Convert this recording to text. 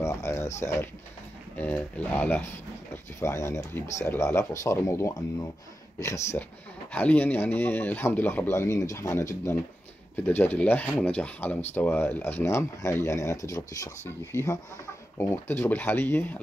سعر الأعلاف، ارتفاع يعني رهيب بسعر الأعلاف، وصار الموضوع أنه يخسر. حاليا يعني الحمد لله رب العالمين نجح معنا جدا في الدجاج اللاحم، ونجح على مستوى الأغنام. هاي يعني أنا تجربتي الشخصية فيها، والتجربة الحالية.